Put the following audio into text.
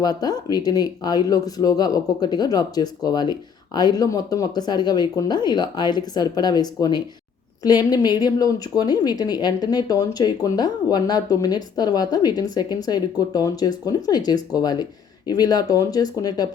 తర్వాత వీటిని ఆయిల్లోకి స్లోగా ఒక్కొక్కటిగా డ్రాప్ చేసుకోవాలి. ఆయిల్లో మొత్తం ఒక్కసారిగా వేయకుండా ఇలా ఆయిల్కి సరిపడా వేసుకొని ఫ్లేమ్ని మీడియంలో ఉంచుకొని వీటిని వెంటనే టర్న్ చేయకుండా 1 or 2 minutes తర్వాత వీటిని సెకండ్ సైడ్కి టర్న్ చేసుకొని ఫ్రై చేసుకోవాలి. ఇవి ఇలా టర్న్ చేసుకునేటప్పుడు.